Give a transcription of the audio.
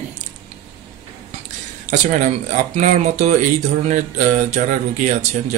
আচ্ছা ম্যাডাম, আপনার মতো এই ধরনের যারা রোগী আছেন,